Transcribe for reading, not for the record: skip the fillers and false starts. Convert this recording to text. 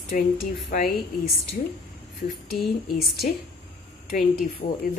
25 is to 15 is to 24.